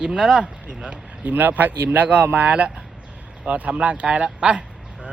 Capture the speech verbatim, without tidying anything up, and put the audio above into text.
อิ่มแล้วเนาะ อิ่มแล้ว อิ่มแล้วพักอิ่มแล้วก็มาแล้ว ก็ทำร่างกายแล้วไป